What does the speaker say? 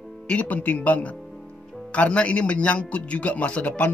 Ini penting banget. Karena ini menyangkut juga masa depan.